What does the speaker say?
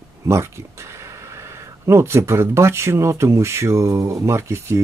Марки. Ну, це передбачено, тому що марки.